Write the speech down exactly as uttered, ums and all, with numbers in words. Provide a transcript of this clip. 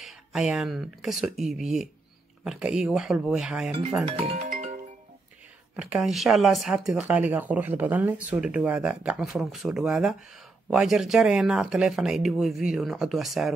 Ayaan kasoo iibiyey. Marka iyaga wax walba way haayaan, ma fahanteen? Marka insha Allah, asxaabteeda qaaliga quruxda badan leh, soo dhadhawaada, gacmo furan kusoo dhawaada. Waa jarjareynaa, taleefon ay dhib wey, videona cod waa saaro.